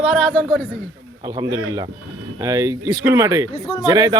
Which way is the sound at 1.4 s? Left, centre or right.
Centre.